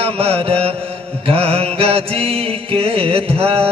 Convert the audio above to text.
हमारा गंगा जी के धार।